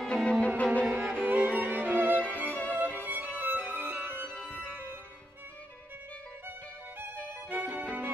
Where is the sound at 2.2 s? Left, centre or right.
Left.